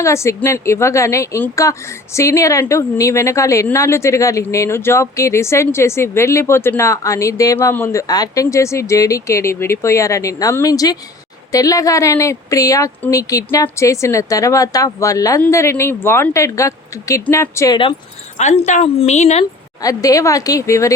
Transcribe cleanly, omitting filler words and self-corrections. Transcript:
Signal ఇవ్వగానే ఇంకా senior అంటూ నీ వెనకాల ఎన్నాళ్ళు తిరగాలి, నేను జాబ్కి రిసైన్ చేసి వెళ్ళిపోతున్నా అని దేవా ముందు యాక్టింగ్ చేసి జేడీ కేడీ విడిపోయారని నమ్మించి తెల్లగారనే ప్రియాని కిడ్నాప్ చేసిన తర్వాత వాళ్ళందరినీ వాంటెడ్గా కిడ్నాప్ చేయడం అంతా మీనన్ దేవాకి.